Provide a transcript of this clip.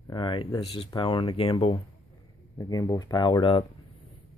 Alright, this is powering the gimbal. The gimbal's powered up.